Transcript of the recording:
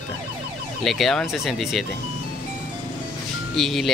Le quedaban 67. Y le